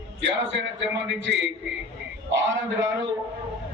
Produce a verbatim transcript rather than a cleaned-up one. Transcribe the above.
జనసేనకు సంబంధించి ఆనంద్ గారు.